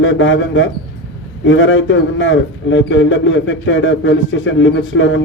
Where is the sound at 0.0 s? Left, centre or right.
Left.